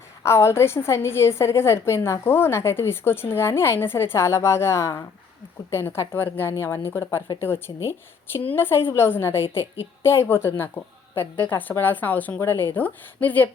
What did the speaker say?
ఆ ఆల్టరేషన్స్ అన్నీ చేసేసరికి సరిపోయింది నాకు. నాకైతే విసుగొచ్చింది కానీ అయినా సరే చాలా బాగా కుట్టాను. కట్ వర్క్ కానీ అవన్నీ కూడా పర్ఫెక్ట్గా వచ్చింది. చిన్న సైజు బ్లౌజ్ నాదైతే ఇట్టే అయిపోతుంది నాకు, పెద్ద కష్టపడాల్సిన అవసరం కూడా లేదు. మీరు.